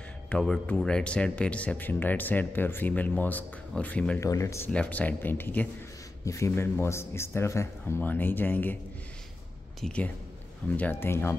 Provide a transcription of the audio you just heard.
Tower 2 right side पे, reception right side पे और फीमेल मॉस्क और female toilets left side पे हैं, ठीक है। ये फीमेल मॉस्क इस तरफ है, हम वहाँ नहीं जाएंगे, ठीक है। हम जाते हैं यहाँ।